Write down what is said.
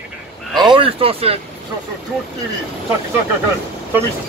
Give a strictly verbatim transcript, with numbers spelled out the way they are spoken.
A ovi što se, što su ćutljivi, šta, šta, šta, šta misliš?